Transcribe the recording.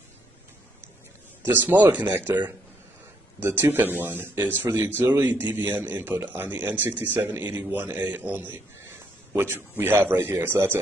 The smaller connector, the 2-pin one, is for the auxiliary DVM input on the N6781A only, which we have right here. So that's an